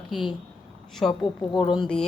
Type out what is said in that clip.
বাকি সব উপকরণ দিয়ে।